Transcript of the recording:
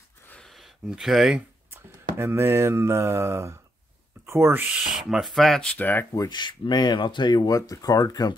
Okay, and then, of course, my Fatstack, which, man, I'll tell you what, the card company